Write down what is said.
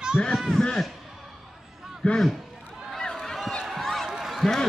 Get set. Go. Go.